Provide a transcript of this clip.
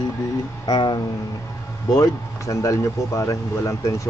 Ang board, sandal nyo po para hindi walang tension.